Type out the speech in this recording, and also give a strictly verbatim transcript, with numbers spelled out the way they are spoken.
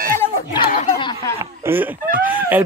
El